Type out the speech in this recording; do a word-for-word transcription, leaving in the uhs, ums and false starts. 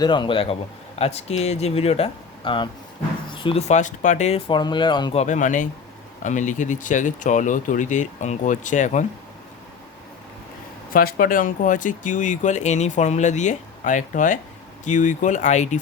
অঙ্ক দেখাবো। আজকে যে ভিডিওটা শুধু ফার্স্ট পার্টের ফর্মুলার অঙ্ক হবে, মানে আমি লিখে দিচ্ছি আগে, চলো তড়িতের অঙ্ক হচ্ছে এখন। ফার্স্ট পার্টের অঙ্ক হচ্ছে Q equal NE formula দিয়ে, আর একটা হয় Q equal IT.